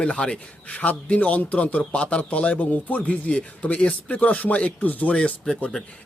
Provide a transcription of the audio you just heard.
হারে 7 দিন অন্তর অন্তর পাতার তলা এবং উপর ভিজিয়ে, তবে স্প্রে করার সময় একটু জোরে স্প্রে করবেন।